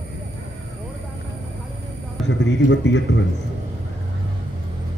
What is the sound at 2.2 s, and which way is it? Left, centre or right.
A man's voice, left.